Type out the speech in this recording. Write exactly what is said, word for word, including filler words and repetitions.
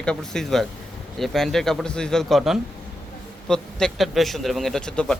কাপড় সুইস ভয়েল, এই প্যান্টের কাপড় Swiss voile cotton. প্রত্যেকটা ড্রেস সুন্দর এবং এটা হচ্ছে দোপাট্টা।